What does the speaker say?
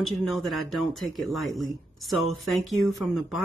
Want you to know that I don't take it lightly. So thank you from the bottom.